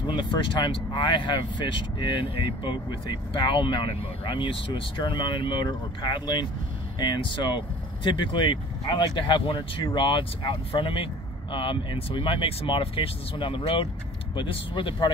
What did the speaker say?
One of the first times I have fished in a boat with a bow mounted motor. I'm used to a stern mounted motor or paddling, and so typically I like to have one or two rods out in front of me, and so we might make some modifications this one down the road, but this is where the product.